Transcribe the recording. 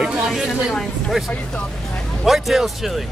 Whitetails chili.